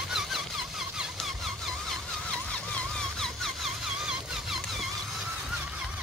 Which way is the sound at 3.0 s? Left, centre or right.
Centre.